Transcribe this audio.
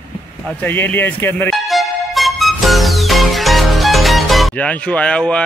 अच्छा ये लिया इसके अंदर। जानशु आया हुआ।